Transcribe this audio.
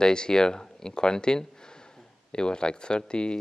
Days here in quarantine. It was like 30.